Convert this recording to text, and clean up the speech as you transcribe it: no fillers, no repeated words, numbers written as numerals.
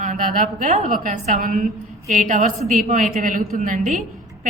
దాదాపుగా ఒక 7-8 అవర్స్ దీపం అయితే వెలుగుతుందండి.